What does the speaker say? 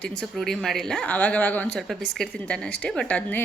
ತಿನ್ಸೋಕೆ ರೂಢಿ ಮಾಡಿಲ್ಲ. ಆವಾಗವಾಗ ಒಂದು ಸ್ವಲ್ಪ ಬಿಸ್ಕೆಟ್ ತಿಂತಾನೆ ಅಷ್ಟೇ, ಬಟ್ ಅದನ್ನೇ.